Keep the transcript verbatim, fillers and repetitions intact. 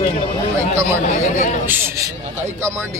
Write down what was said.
High command ಏನೇ high command.